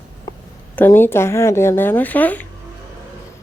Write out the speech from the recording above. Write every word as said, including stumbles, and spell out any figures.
ตัวนี้จะห้าเดือนแล้วนะคะ